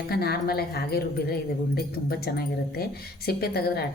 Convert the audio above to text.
ಯಾಕೆ ನಾರ್ಮಲಾಗಿ ಹಾಗೆ ರುಬ್ಬಿದರೆ ಇದು ಉಂಡೆ ತುಂಬ ಚೆನ್ನಾಗಿರುತ್ತೆ. ಸಿಪ್ಪೆ ತೆಗೆದ್ರೆ.